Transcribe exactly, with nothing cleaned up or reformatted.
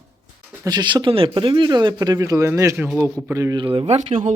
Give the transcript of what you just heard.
Значить, шатуни перевірили, перевірили нижню головку, перевірили верхню головку.